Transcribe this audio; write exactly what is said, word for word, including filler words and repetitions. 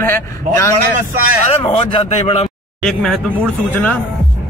है, बहुत बड़ा मस्सा है। अरे बहुत ज्यादा ही बड़ा। एक महत्वपूर्ण सूचना।